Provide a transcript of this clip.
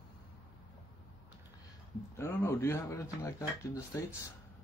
I don't know, do you have anything like that in the States?